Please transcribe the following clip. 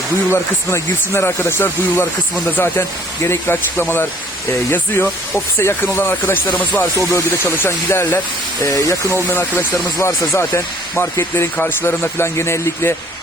Duyurular kısmına girsinler arkadaşlar. Duyurular kısmında zaten gerekli açıklamalar yazıyor. Ofise yakın olan arkadaşlarımız varsa o bölgede çalışan giderler. Yakın olmayan arkadaşlarımız varsa zaten marketlerin karşılarında falan genellikle.